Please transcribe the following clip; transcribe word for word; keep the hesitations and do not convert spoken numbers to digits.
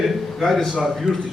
Gayri safi yurt içi.